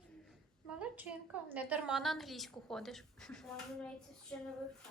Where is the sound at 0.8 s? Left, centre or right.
Centre.